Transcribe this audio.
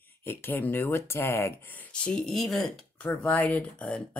It came new with tag. She even provided a